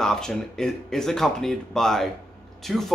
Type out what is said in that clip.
Option is accompanied by two